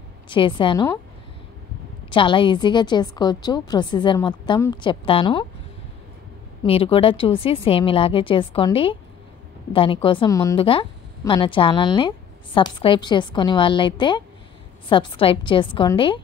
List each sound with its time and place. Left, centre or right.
0.3 s a woman's voice: left
2.0 s a woman's voice: left
6.6 s a woman's voice: left